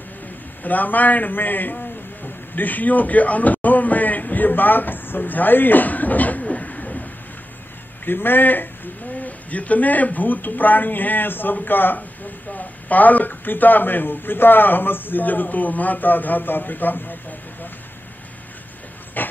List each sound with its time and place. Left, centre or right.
0.7 s a man's voice: left
8.0 s a man's voice: left
9.2 s a man's voice: left
19.2 s hiss: left